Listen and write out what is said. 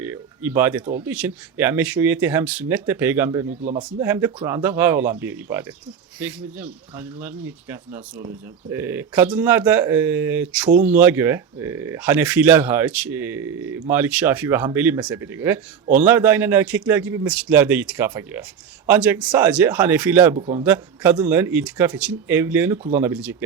ibadet olduğu için yani meşruiyeti hem sünnette peygamberin uygulamasında hem de Kur'an'da var olan bir ibadettir. Peki hocam, kadınların itikafı nasıl oluyor hocam? Kadınlar da çoğunluğa göre Hanefiler hariç Malik, Şafii ve Hanbeli mezhebine göre onlar da aynen erkekler gibi mescitlerde itikafa girer. Ancak sadece Hanefiler bu konuda kadınların itikaf için evlerini kullanabilecekleri.